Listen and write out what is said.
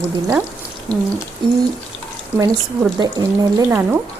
ಹೋಗೋದಿಲ್ಲ. ಈ ಮೆಣಸು ಹುರಿದ ಎಣ್ಣೆಯಲ್ಲೇ ನಾನು.